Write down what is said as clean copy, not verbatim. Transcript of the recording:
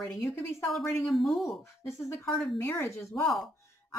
You could be celebrating a move. This is the card of marriage as well.